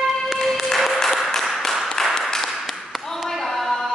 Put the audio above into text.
Oh my god.